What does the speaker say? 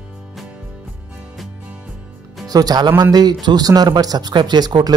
So చాలామంది చూస్తున్నారు but subscribe చేసుకోవట్లేదు.